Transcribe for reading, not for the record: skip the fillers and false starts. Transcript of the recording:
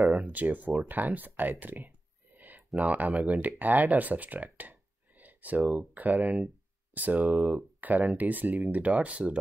J4 times I3. Now am I going to add or subtract? So current is leaving the dot, so the